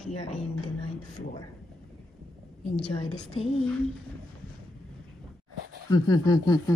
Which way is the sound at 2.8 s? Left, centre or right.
Centre.